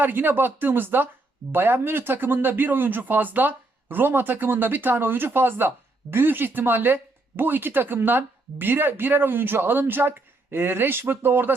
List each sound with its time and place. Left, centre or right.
0.0 s speech: right